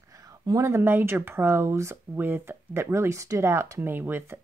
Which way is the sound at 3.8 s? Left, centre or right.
Right.